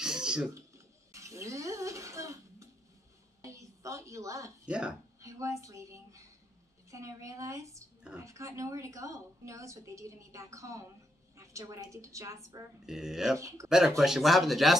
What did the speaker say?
I thought you left. Yeah. I was leaving, but then I realized I've got nowhere to go. Who knows what they do to me back home after what I did to Jasper. Yep. Better question, what happened to Jasper?